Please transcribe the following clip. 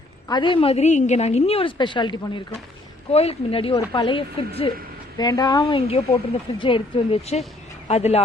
அதே மாதிரி இங்கே நாங்கள் இன்னும் ஒரு ஸ்பெஷாலிட்டி பண்ணியிருக்கோம். கோயிலுக்கு முன்னாடி ஒரு பழைய ஃப்ரிட்ஜு, வேண்டாமல் எங்கேயோ போட்டிருந்த ஃப்ரிட்ஜை எடுத்து வந்து வச்சு அதில்.